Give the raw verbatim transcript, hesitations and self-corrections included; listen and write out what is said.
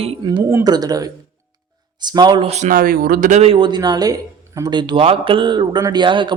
மூன்று தடவை. அஸ்மாவுல் ஹுஸ்னாவை ஒரு தடவை ஓதினாலே நம்முடைய துவாக்கள் உடனடியாக.